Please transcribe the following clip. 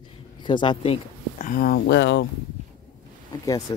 Because I think, well, I guess